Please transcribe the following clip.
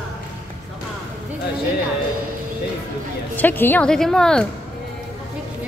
Tsheb khiv nyob thiab thiab muaj.